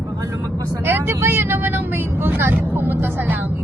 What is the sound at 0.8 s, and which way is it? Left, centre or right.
Speech, right.